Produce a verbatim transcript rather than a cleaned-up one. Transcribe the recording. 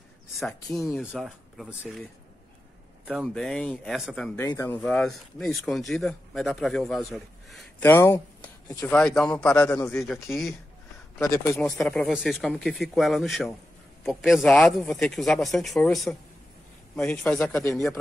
Saquinhos, ó, pra você ver. Também, essa também tá no vaso, meio escondida, mas dá pra ver o vaso ali. Então, a gente vai dar uma parada no vídeo aqui, pra depois mostrar pra vocês como que ficou ela no chão. Um pouco pesado, vou ter que usar bastante força, mas a gente faz academia pra